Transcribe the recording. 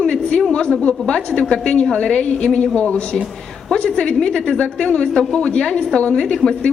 Митців можна було побачити в картинній галереї імені Голуші. Хочеться відмітити за активну виставкову діяльність талановитих майстрів.